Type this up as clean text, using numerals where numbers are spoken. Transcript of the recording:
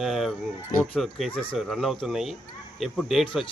Courts cases run అవుతున్నాయి, ఎప్పుడు dates వచ్చాయి.